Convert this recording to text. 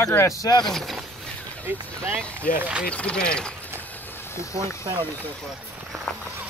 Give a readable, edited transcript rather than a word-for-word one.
Progress 7. Eight's the bank. Yes, eight's the bank. 2 points penalty so far.